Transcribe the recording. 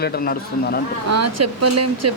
Litre నడుస్తుంది అని అంటారు. చెప్పలేం.